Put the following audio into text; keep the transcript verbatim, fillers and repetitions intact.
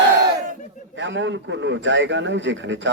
এমন কোনো জায়গা নাই যেখানে।